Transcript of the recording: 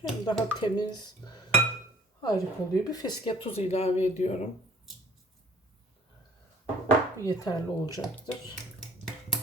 Hem daha temiz, harika oluyor. Bir fiske tuz ilave ediyorum. Bu yeterli olacaktır.